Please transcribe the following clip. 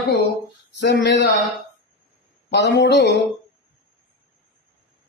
Same మీద 13.